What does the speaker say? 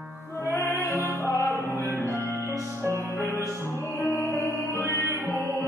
Själv är hon rik som en sol i.